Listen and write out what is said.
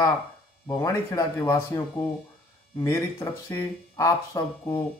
भवानीखेड़ा के वासियों को मेरी तरफ से आप सबको